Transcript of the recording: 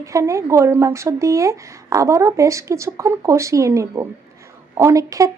এখানে গরুর মাংস দিয়ে আবারও বেশ কিছুক্ষণ কষিয়ে নেব। অনেক ক্ষেত্রে।